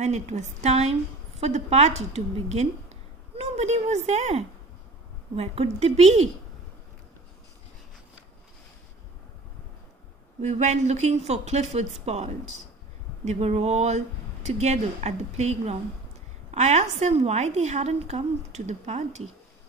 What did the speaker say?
When it was time for the party to begin, nobody was there. Where could they be? We went looking for Clifford's pals. They were all together at the playground. I asked them why they hadn't come to the party.